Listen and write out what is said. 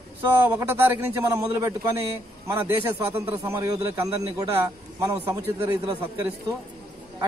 So 1వ తారీఖు నుంచి మనం మొదలు పెట్టుకొని మన దేశ స్వాతంత్ర సమరయోధులకు అందరినీ కూడా మనం సముచిత రీతిలో సత్కరిస్తూ.